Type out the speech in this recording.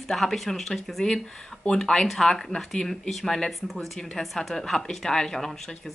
Da habe ich schon einen Strich gesehen und einen Tag, nachdem ich meinen letzten positiven Test hatte, habe ich da eigentlich auch noch einen Strich gesehen.